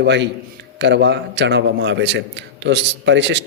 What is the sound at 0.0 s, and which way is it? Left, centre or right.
A man's voice, right.